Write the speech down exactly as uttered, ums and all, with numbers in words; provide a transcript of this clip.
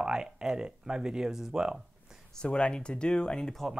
I edit my videos as well. So what I need to do, I need to pull up